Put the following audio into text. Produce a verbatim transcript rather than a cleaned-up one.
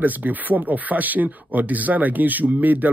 Has been formed or fashioned or designed against you, may the